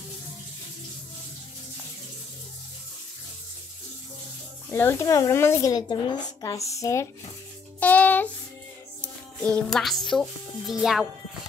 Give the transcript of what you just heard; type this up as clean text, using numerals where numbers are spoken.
La última broma que le tenemos que hacer es el vaso de agua.